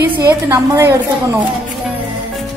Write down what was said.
சேர்த்து நம்ம தான் எடுத்துக்கணும்.